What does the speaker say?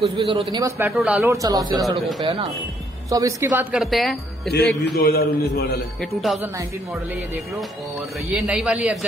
कुछ भी जरूरत नहीं, बस पेट्रोल डालो और चलाओ सीधा सड़कों पे, है ना। तो अब इसकी बात करते हैं। इस पे भी 2019 मॉडल है, ये 2019 मॉडल है, ये देख लो। और ये नई वाली FZ।